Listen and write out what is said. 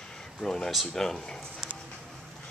Really nicely done.